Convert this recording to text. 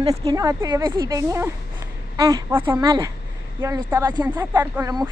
Es que no, aquella vez y venía, ah, cosa mala. Yo le estaba haciendo sacar con la mujer.